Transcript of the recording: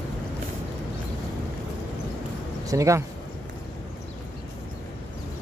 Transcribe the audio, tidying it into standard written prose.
Sini Kang.